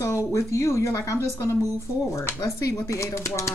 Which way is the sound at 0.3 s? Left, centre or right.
Left.